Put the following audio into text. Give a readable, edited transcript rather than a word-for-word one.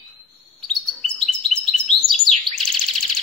(no speech)